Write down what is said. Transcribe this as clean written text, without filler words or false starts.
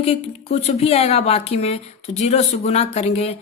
कि कुछ भी आएगा बाकी में तो 0 से गुना करेंगे।